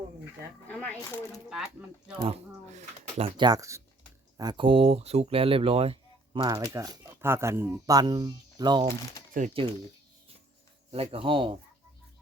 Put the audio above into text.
เอามาไอ้โคน มันกัดมันจองเฮา หลังจากโคสุกแล้วเรียบร้อย มาแล้วก็พากันปั่นลอมเสือจือ แล้วก็ห่อ